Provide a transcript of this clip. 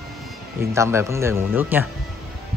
Yên tâm về vấn đề nguồn nước nha.